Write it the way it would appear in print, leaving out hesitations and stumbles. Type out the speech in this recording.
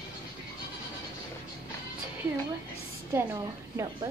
Two Steno notebooks.